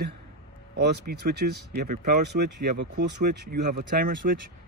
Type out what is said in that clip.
All the speed switches. You have your power switch, you have a cool switch, you have a timer switch.